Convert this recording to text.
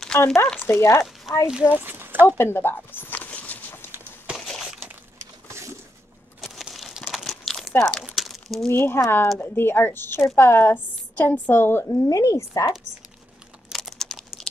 Unboxed it yet. I just opened the box. So we have the ArtSherpa stencil mini set.